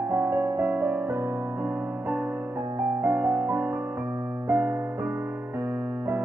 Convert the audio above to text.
(no speech)